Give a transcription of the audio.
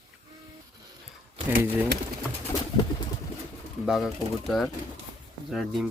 এই যে বাঘা কবুতর যারা ডিম।